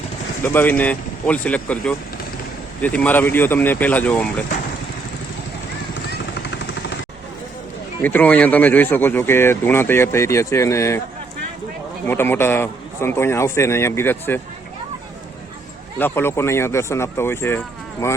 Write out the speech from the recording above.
દબાવીને all select કરજો, જેથી મારા વિડીયો તમને પહેલાં જોવા મળે. મિત્રો, અહીંયા તમે જોઈ શકો છો કે ધૂણા તૈયાર થઈ રહ્યા છે અને મોટા મોટા સંતો અહીંયા આવશે અને અહીંયા બિરાજશે. લાખો લોકોને અહીંયા દર્શન આપતા હોય છે. મહાન.